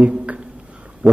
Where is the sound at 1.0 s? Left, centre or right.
Right.